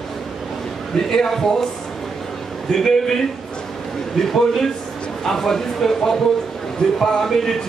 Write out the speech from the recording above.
The Air Force, the Navy, the police, and for this purpose, the paramilitary.